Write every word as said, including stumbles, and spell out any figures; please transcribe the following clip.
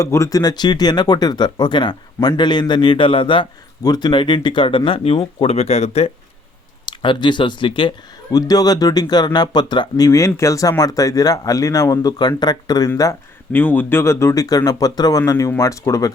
ಗುರುತಿನ ಚೀಟಿಯನ್ನು ಕೊಟ್ಟಿರ್ತಾರೆ, ಓಕೆನಾ? ಮಂಡಳಿಯಿಂದ ನೀಡಲಾದ ಗುರುತಿನ ಐಡೆಂಟಿ ಕಾರ್ಡನ್ನು ನೀವು ಕೊಡಬೇಕಾಗುತ್ತೆ ಅರ್ಜಿ ಸಲ್ಲಿಸಲಿಕ್ಕೆ. ಉದ್ಯೋಗ ದೃಢೀಕರಣ ಪತ್ರ, ನೀವೇನು ಕೆಲಸ ಮಾಡ್ತಾ ಇದ್ದೀರಾ ಅಲ್ಲಿನ ಒಂದು ಕಾಂಟ್ರಾಕ್ಟರಿಂದ ನೀವು ಉದ್ಯೋಗ ದೃಢೀಕರಣ ಪತ್ರವನ್ನು ನೀವು ಮಾಡಿಸ್ಕೊಡ್ಬೇಕಾಗುತ್ತೆ.